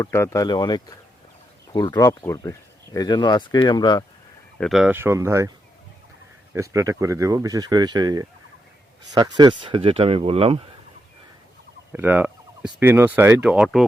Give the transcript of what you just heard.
তাহলে অনেক ফুল ড্রপ করবে। এই জন্য আজকেই আমরা এটা সন্ধ্যায় স্প্রেটা করে দেব। বিশেষ করে সেই সাকসেস যেটা আমি বললাম, এটা স্পিনোসাইড অটো